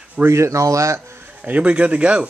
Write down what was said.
Read it and all that, and you'll be good to go.